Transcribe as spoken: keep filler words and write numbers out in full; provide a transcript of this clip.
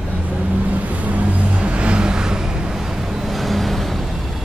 (no speech)